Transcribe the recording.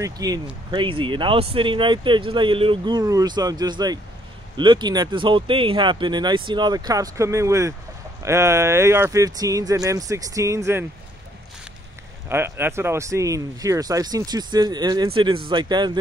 Freaking crazy. And I was sitting right there just like a little guru or something, just like looking at this whole thing happen. And I seen all the cops come in with AR-15s and M16s, and that's what I was seeing here. So I've seen two incidences like that. And